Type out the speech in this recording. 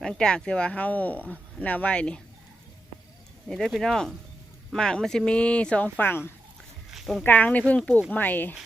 หลังจากที่ว่าเฮา น่าไว้นี่ นี่เด้อพี่น้อง หมากมันสิมีสองฝั่ง ตรงกลางนี่เพิ่งปลูกใหม่